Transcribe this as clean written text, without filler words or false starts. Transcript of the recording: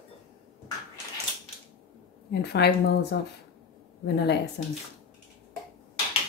And 5 mils of vanilla essence.